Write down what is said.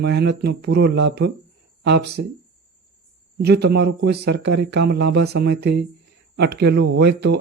મહેનતનો પૂરો લાભ આપશે. જો તમારું કોઈ સરકારી કામ લાંબા સમયથી અટકેલું હોય તો.